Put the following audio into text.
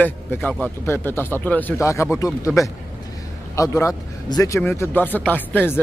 Pe calculator, pe tastatură, se uita dacă a bătut B. A durat 10 minute doar să tasteze.